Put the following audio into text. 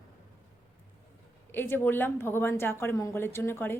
এই যে বললাম, ভগবান যা করে মঙ্গলের জন্য করে।